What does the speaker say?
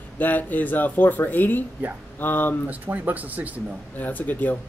That is 4 for 80. Yeah. That's $20 a 60 mil. Yeah, that's a good deal.